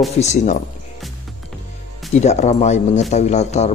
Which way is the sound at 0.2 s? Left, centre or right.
Centre.